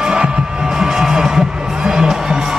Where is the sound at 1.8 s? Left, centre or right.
Centre.